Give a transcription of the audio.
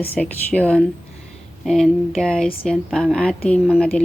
Section. And guys, yan pa ang ating mga.